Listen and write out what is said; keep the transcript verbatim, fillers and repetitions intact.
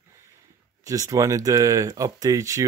Just wanted to update you.